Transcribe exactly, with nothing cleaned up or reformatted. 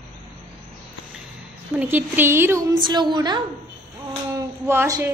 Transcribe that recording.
మనకి త్రీ రూమ్స్లో కూడా వాష్.